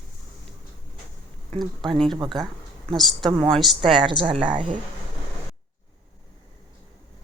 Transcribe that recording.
पनीर बघा, मस्त मॉइस्ट तयार झालं आहे.